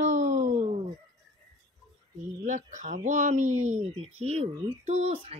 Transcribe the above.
এইগুলা খাবো আমি। দেখি ওই তো।